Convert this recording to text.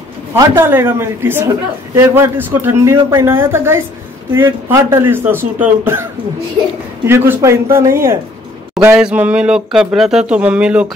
फाड़ डालेगा मेरी टी शर्ट। एक बार इसको ठंडी में पहनाया था गाइस, तो ये फाड़ डाली इसका सूटर वूटर। ये कुछ पहनता नहीं है। गाइस मम्मी लोग का व्रत है तो मम्मी लोग।